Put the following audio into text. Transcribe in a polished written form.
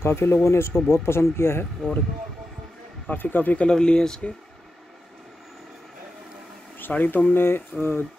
काफ़ी लोगों ने इसको बहुत पसंद किया है और काफ़ी कलर लिए हैं इसके। साड़ी तो हमने।